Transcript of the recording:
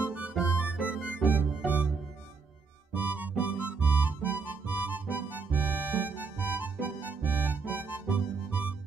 (no speech)